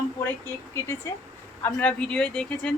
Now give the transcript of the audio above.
পরে কেক কেটেছে, আপনারা ভিডিওয় দেখেছেন।